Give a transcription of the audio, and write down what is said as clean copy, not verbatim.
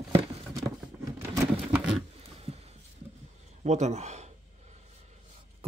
Вот оно.